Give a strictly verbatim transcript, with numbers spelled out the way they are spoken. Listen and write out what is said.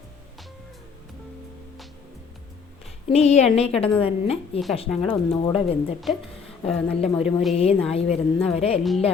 ഇനി ഈ എണ്ണയിൽ കിടന്ന് തന്നെ ഈ കഷ്ണങ്ങൾ ഒന്നുകൂടെ വെന്തിട്ട് നല്ല മൊരുമൊരേന്നായി വരുന്നവരെ എല്ലാ.